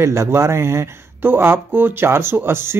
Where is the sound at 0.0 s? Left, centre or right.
Right.